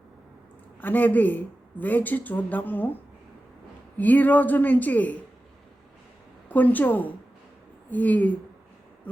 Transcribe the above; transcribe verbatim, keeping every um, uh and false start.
అనేది వేచి చూద్దాము. ఈ రోజు నుంచి కొంచెం ఈ.